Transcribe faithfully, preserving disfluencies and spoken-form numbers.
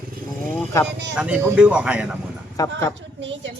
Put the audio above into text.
อ๋อครับ อันนี้ผมดึงออกให้อะนะมูลนะ ครับครับ ชุดนี้จะ